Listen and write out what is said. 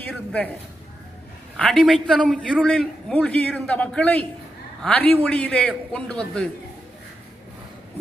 இருந்த அடிமைத்தனம் இருளில் மூழ்கியிருந்த மக்களை அறிவொளியிலே கொண்டு வந்து.